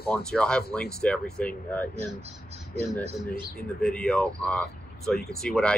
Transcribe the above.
Components here. I'll have links to everything in the video, so you can see what I